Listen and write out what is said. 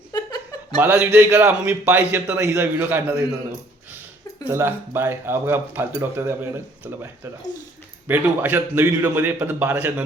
मलाच विजयी करा, मग मी पाय चेपताना हिचा व्हिडिओ काढणार आहे मित्रांनो. चला बाय. हा बघा, फालतू डॉक्टर आहे आपल्याकडे. चला बाय, चला भेटू अशाच नवीन व्हिडिओमध्ये, पण 12च्या नंतर.